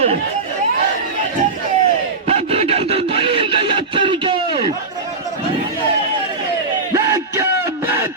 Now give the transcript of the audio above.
ಪತ್ರಕರ್ತರ ಧ್ವನಿಯಿಂದ ಎಚ್ಚರಿಕೆ. ಬೇಕೇ.